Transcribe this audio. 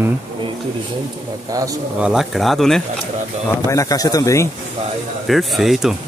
Veio tudo junto na caixa. Ó, lacrado, né? Lacrado, ó. Vai na caixa também. Vai. Perfeito.